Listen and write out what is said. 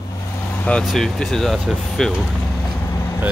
This is how to fill.